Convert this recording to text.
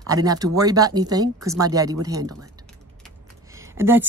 I didn't have to worry about anything because my daddy would handle it. And that's